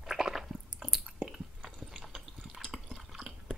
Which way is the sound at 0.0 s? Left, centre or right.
Centre.